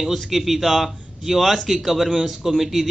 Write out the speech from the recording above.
उसके पिता योआस की कब्र में उसको मिट्टी दी।